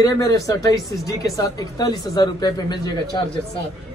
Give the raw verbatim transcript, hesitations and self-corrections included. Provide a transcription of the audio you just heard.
RAM है एक सौ अट्ठाईस S S D के साथ इकतालीस हजार रुपए पे मिल जाएगा चार्जर साथ।